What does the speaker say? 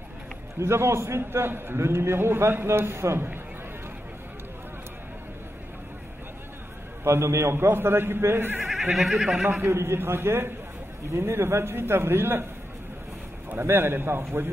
Nous avons ensuite le numéro 29. Pas nommé encore, c'est un AQPS, présenté par Marc et Olivier Trinquet. Il est né le 28 avril. Alors, la mère, elle est par voie du